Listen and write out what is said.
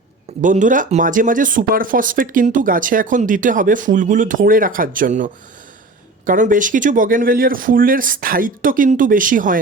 বন্ধুরা, মাঝে মাঝে সুপার ফসফেট কিন্তু গাছে এখন দিতে হবে ফুলগুলো ধরে রাখার জন্য, কারণ বেশ কিছু বগেনভেলিয়ার ফুলের স্থায়িত্ব কিন্তু বেশি হয়।